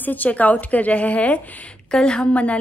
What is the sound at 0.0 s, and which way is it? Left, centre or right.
A woman's voice, left.